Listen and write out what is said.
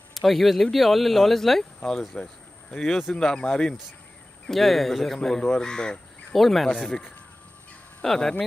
Oh, he was lived here all his life? All his life. He was in the Marines. Yeah, the Second World War in the old man Pacific. Oh, that means.